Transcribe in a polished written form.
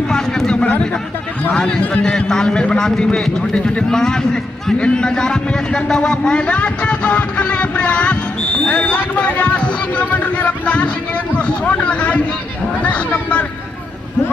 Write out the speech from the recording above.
पास करते हुए बड़ा और इस बंदे तालमेल बनाते हुए छोटे छोटे पास एक नजारा पेश करता हुआ पहले अच्छे शॉट करने के प्रयास, लगभग 80 किलोमीटर की रफ्तार से गेंद को शॉट लगाई थी 10 नंबर।